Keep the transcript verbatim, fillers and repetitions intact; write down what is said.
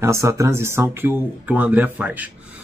Essa transição que o, que o André faz.